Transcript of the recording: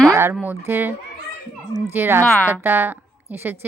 পাড়ার মধ্যে যে রাস্তাটা এসেছে।